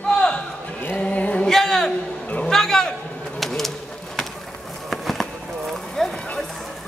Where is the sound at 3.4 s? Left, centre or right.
Centre.